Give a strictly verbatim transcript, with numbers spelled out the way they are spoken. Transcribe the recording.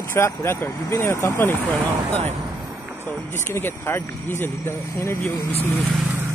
Track record. You've been in a company for a long time. So you're just gonna get hired easily. The interview will be smooth.